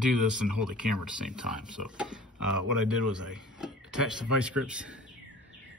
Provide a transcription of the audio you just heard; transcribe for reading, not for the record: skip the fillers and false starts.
Do this and hold the camera at the same time. So what I did was I attached the vice grips.